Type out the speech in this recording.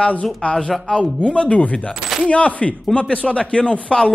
Caso haja alguma dúvida. Em off, uma pessoa da Canon falou